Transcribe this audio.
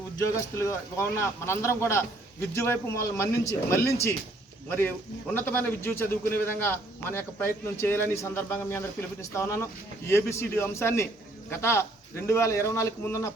ఉద్యోగస్తులుగా ఉన్న మనందరం కూడా విద్య వైపు మళ్ళించి మరి ఉన్నతమైన విద్య చదువుకునే విధంగా మన యొక్క ప్రయత్నం చేయాలని ఈ సందర్భంగా మీ అందరికీ పిలుపునిస్తా ఉన్నాను. ఈ ABCD అంశాన్ని గత 2024 ముందున్న.